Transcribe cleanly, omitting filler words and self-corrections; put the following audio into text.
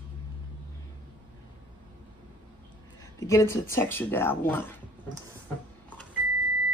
To get into the texture that I want.